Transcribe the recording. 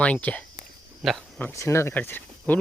வாங்கிக்க. இந்தா உனக்கு சின்னது கிடச்சிருக்கு.